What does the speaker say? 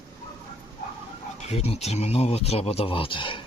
Відповідно, терміново треба давати.